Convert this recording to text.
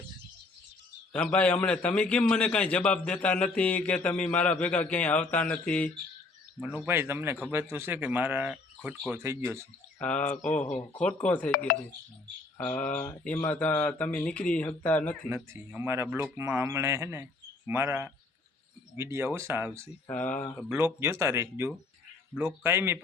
રામભાઈ, હમણે તમે કેમ મને કાંઈ જવાબ દેતા નથી કે તમે મારા ભેગા ક્યાંય આવતા નથી? મનુભાઈ, તમને ખબર તો છે કે મારા ખોટકો થઈ ગયો છે. હા, ઓહો, ખોટકો થઈ ગયો છે. હા, એમાં તમે નીકળી શકતા નથી. નથી. અમારા બ્લોકમાં હમણે હે ને મારા વિડીયા ઓછા આવશે. હા. બ્લોક જોતા રહેજો, બ્લોક કાયમી.